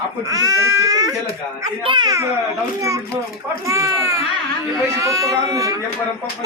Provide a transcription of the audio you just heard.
आपण तिथून काही केलं का ते आपलं डाऊन पेमेंट पाठवून दिलं मला. ते पैसे पप्पा का आणून दिले? एक बार पप्पा.